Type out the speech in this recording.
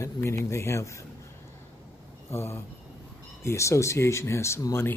Meaning they have, the association has some money.